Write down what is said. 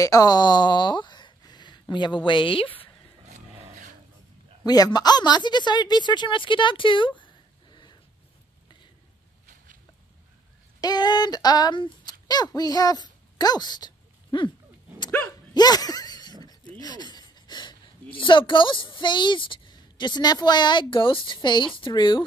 Oh, we have a wave. We have, oh, Mozzie decided to be search and rescue dog too. And, yeah, we have Ghost. Yeah. So Ghost phased, just an FYI, Ghost phased through.